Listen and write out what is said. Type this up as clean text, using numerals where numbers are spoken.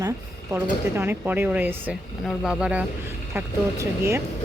না, পরবর্তীতে অনেক পরে ওরা এসছে, মানে ওর বাবারা থাকতো হচ্ছে গিয়ে।